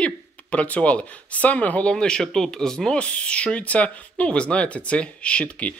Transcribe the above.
І працювали. Саме головне, що тут зношується, ну, ви знаєте, це щітки.